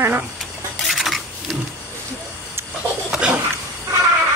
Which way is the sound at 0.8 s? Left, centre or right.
Centre.